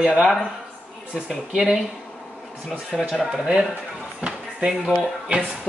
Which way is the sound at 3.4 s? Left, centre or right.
Right.